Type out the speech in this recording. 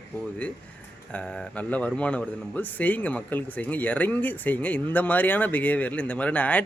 போகுது, நல்ல வருமானம் வருதுன்னும் போது செய்யுங்க, மக்களுக்கு செய்யுங்க, இறங்கி செய்யுங்க. இந்த மாதிரியான பிஹேவியரில், இந்த மாதிரியான.